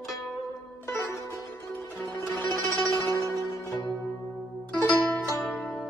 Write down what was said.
(no speech)